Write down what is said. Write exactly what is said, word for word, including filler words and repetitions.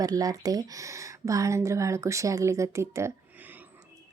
ಬರ್ಲಾರ್ದೆ ಭಾಳ ಅಂದ್ರೆ ಭಾಳ ಖುಷಿ ಆಗ್ಲಿಕತ್ತಿತ್ತು.